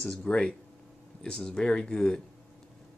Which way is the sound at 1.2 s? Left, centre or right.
Left.